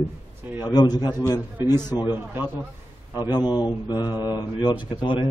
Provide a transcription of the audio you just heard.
Sì, abbiamo giocato bene, benissimo, abbiamo giocato. Abbiamo un miglior giocatore.